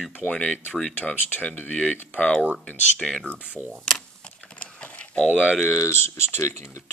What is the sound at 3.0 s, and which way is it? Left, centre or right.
Speech, centre.